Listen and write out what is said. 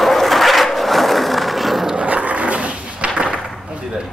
On dévalide.